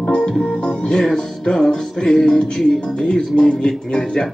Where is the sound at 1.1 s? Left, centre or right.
Left.